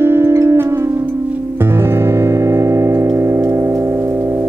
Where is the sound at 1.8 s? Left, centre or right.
Right.